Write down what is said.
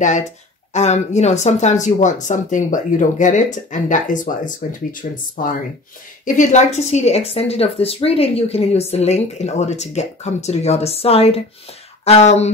That, you know, sometimes you want something, but you don't get it. And that is what is going to be transpiring. If you'd like to see the extended of this reading, you can use the link in order to come to the other side.